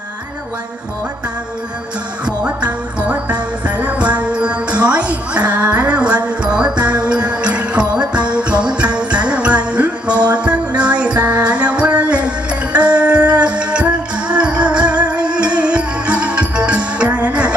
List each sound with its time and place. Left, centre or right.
2.2 s music: centre